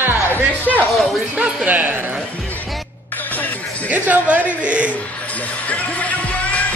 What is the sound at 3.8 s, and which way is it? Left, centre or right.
Speech, right.